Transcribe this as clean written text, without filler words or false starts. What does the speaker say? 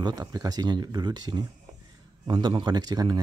Download aplikasinya dulu di sini untuk mengkoneksikan dengan.